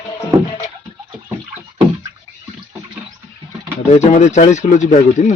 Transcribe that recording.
आता याच्यामध्ये 40 किलोची बॅग होती ना?